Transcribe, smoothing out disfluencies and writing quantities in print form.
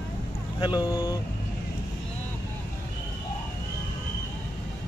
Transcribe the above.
Hello.